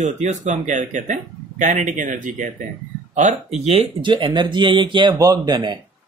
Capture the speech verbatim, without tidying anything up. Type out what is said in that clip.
होती है उसको हम क्या कहते हैं, काइनेटिक एनर्जी कहते हैं। और ये जो एनर्जी है ये क्या है, वर्क डन है।